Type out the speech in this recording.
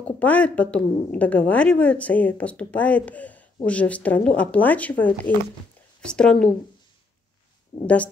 Покупают, потом договариваются и поступает уже в страну, оплачивают и в страну.